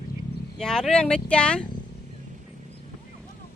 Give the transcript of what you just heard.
อย่าหาเรื่องนะจ๊ะ